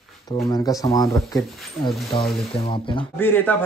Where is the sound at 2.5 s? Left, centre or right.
Centre.